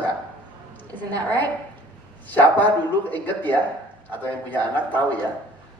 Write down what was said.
Nggak? Isn't that right? Siapa dulu inget ya? Atau yang punya anak tahu ya?